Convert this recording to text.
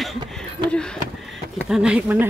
Aduh, kita naik menaik.